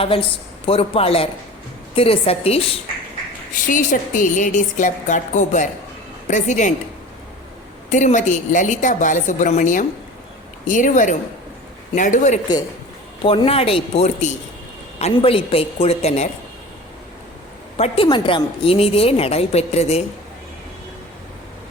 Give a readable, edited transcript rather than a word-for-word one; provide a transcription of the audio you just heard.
Travels பொறுப்பாளர் திரு Satish, Srisakthi ladies club Ghatkopar president திருமதி லலிதா பாலசுப்ரமணியம் இருவரும் நடுவருக்கு பொன்னாடை போர்த்தி அன்பளிப்பை கொடுத்தனர். பட்டிமன்றம் இனிதே நடைபெற்றது.